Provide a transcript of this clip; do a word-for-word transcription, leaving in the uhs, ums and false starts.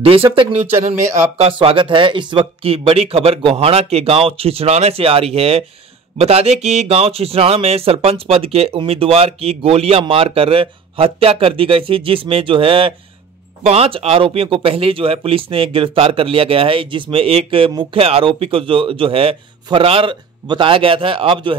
देश अब तक न्यूज चैनल में आपका स्वागत है। इस वक्त की बड़ी खबर गोहाना के गांव छिछड़ाना से आ रही है। बता दें कि गांव छिछड़ाना में सरपंच पद के उम्मीदवार की गोलियां मारकर हत्या कर दी गई थी, जिसमें जो है पांच आरोपियों को पहले जो है पुलिस ने गिरफ्तार कर लिया गया है, जिसमें एक मुख्य आरोपी को जो जो है फरार बताया गया था। अब जो है।